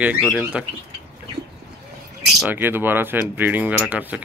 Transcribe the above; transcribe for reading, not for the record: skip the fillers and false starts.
एक दो दिन तक, ताकि दोबारा से ब्रीडिंग वगैरह कर सके।